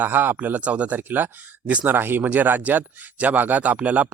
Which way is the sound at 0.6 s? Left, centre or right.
Right.